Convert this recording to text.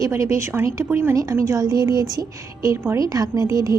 এবারে বেশ অনেকটা পরিমাণে আমি জল দিয়ে দিয়েছি। এরপরে ঢাকনা দিয়ে ঢেকে।